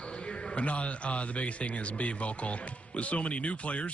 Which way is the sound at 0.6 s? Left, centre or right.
Left.